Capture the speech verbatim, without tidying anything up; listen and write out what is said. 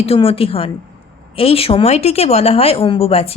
ঋতুমতী হন। এই সময়টিকে বলা হয় অম্বুবাচী।